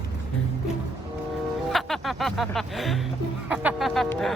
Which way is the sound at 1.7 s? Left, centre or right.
Centre.